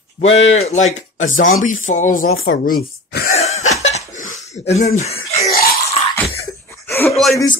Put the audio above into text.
Where, like, a zombie falls off a roof. And then, like, these